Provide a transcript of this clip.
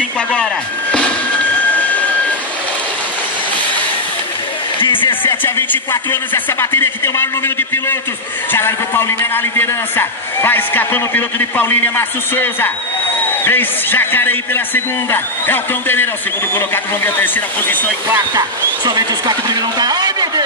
Agora. 17 a 24 anos, essa bateria que tem o maior número de pilotos. Já largou Paulínia na liderança. Vai escapando o piloto de Paulínia, Márcio Souza. Vem Jacareí pela segunda. Elton Denner é o segundo colocado. Vamos ver a terceira posição e quarta. Somente os quatro primeiros não tá. Ai, meu Deus!